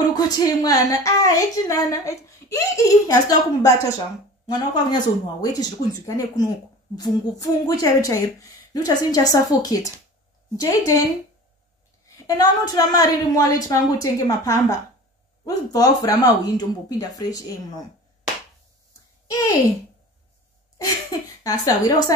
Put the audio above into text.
Makorokoto emwana. Ah, echinana. Ii, hasida kumubata zvangu. Mwana wako akunyatsonhuwa weti zviri kunzwika nekunoku. Bvungu pfungu chairo chairo. Ndikuti asi ndichasuffocata. Jaden. Ena anotora mari iri muwallet mangu utenge mapamba. Ubva wavhura mahwindo mbopinda fresh air munomu. Ee. Asahwira.